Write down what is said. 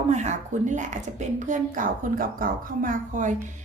มาหาคุณนี่แหละ อาจจะเป็นเพื่อนเก่าคนเก่าๆเข้ามาคอย